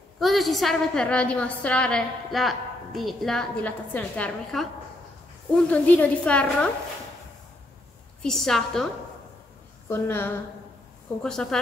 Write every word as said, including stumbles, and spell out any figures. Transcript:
Cosa ci serve per dimostrare la, di, la dilatazione termica? Un tondino di ferro fissato con, con questa